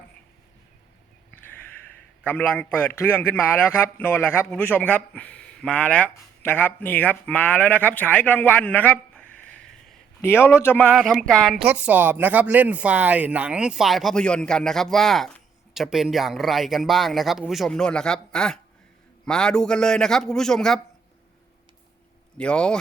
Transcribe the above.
กำลังเปิดเครื่องขึ้นมาแล้วครับโน่นแหละครับคุณผู้ชมครับ มาแล้วนะครับนี่ครับมาแล้วนะครับ ฉายกลางวันนะครับ เดี๋ยวเราจะมาทำการทดสอบนะครับ เล่นไฟล์หนังไฟล์ภาพยนตร์กันนะครับว่าจะเป็นอย่างไรกันบ้างนะครับคุณผู้ชมโน่นแหละครับอ่ะ มาดูกันเลยนะครับคุณผู้ชมครับ เดี๋ยว